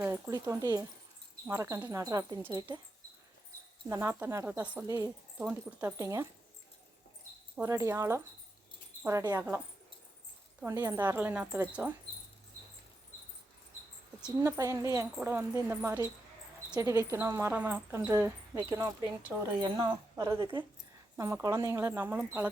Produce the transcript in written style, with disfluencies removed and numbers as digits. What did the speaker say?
குழி தோண்டி மரக்கன்று நடுற அப்படின்னு சொல்லிட்டு இந்த நாற்றை நடுறதா சொல்லி தோண்டி கொடுத்தாப்பிடிங்க. ஒரு அடி ஆழம், ஒரு அடி அகலம் தோண்டி அந்த அரளி நாற்றை வச்சோம். சின்ன பையன்லேயே என் கூட வந்து இந்த மாதிரி செடி வைக்கணும், மரம் கன்று வைக்கணும் அப்படின்ற ஒரு எண்ணம் வர்றதுக்கு நம்ம குழந்தைங்கள நம்மளும்.